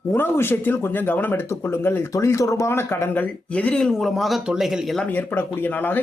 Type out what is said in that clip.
உணவு விஷயத்தில் கொஞ்சம் கவனம் எடுத்துக் கொள்ளுங்கள். தொழில் தொடர்பான கடன்கள், எதிரிகள் மூலமாக தொல்லைகள் எல்லாம் ஏற்படக்கூடிய நாளாக.